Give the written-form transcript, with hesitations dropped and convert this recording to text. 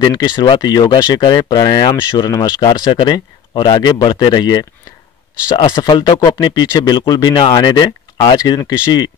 दिन की शुरुआत योगा से करें, प्राणायाम, सूर्य नमस्कार से करें और आगे बढ़ते रहिए। असफलता को अपने पीछे बिल्कुल भी ना आने दें। आज के दिन किसी